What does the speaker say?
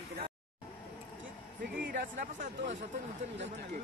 Me tira, se la pasa a todas, a Tony, Tony la manda.